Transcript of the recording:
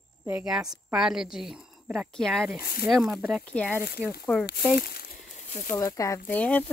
Pegar as palhas de braquiária, grama braquiária que eu cortei, vou colocar dentro.